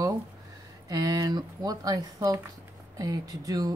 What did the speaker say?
And what I thought to do